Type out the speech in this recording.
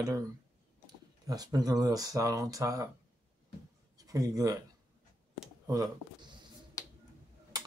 I sprinkle a little salt on top. It's pretty good. Hold up.